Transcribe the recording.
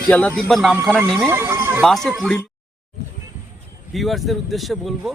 শিয়ালদা দিব্যার নামখানা নেমে বাসে 20। ভিউয়ার্সদের উদ্দেশ্যে বলবো।